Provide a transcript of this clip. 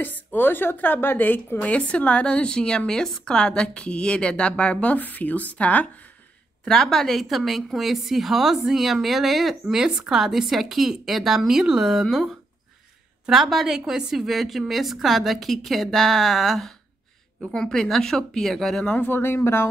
Hoje eu trabalhei com esse laranjinha mesclado aqui, ele é da Barbanfios, tá? Trabalhei também com esse rosinha mesclado, esse aqui é da Milano. Trabalhei com esse verde mesclado aqui, que é da... Eu comprei na Shopee, agora eu não vou lembrar.